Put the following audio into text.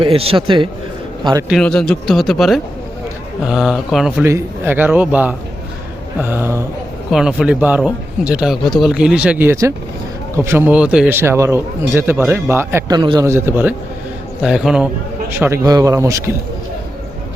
এর সাথে আরেকটি নৌযান যুক্ত হতে পারে, কর্ণফুলী 11 বা কর্ণফুলী 12, যেটা গতকালকে ইলিশা গিয়েছে, খুব সম্ভবত এসে আবারও যেতে পারে বা একটা নৌযানও যেতে পারে, তা এখনও সঠিকভাবে বলা মুশকিল।